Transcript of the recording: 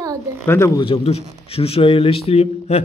Ben de bulacağım. Dur. Şunu şuraya yerleştireyim. Heh.